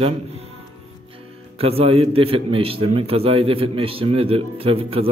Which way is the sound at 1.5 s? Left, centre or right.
Right.